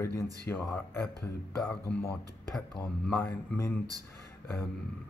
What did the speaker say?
Ingredients here are apple, bergamot, pepper, mint,